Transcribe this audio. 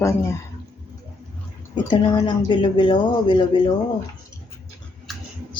Niya. Ito naman ang bilo-bilo, bilo-bilo.